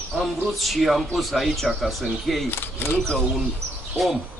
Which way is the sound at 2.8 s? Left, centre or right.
Left.